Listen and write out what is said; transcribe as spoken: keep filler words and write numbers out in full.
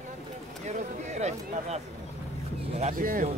Nie rozbieraj się na nas.